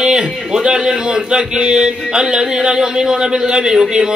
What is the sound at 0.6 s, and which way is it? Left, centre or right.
A man's voice, right.